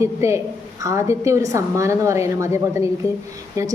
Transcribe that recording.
ആദ്യത്തെ ഒരു സമ്മാനം എന്ന് പറയാനും അതേപോലെ തന്നെ എനിക്ക് ഞാൻ.